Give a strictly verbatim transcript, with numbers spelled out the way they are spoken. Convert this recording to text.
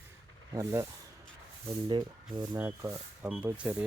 നല്ല വലിയ പിന്നെ കമ്പ് ചെറിയ.